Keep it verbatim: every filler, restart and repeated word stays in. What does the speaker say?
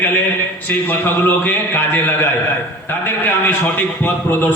গেলে সেই কথাগুলোকে কাজে লাগায়, তাদেরকে আমি সঠিক পথ প্রদর্শন।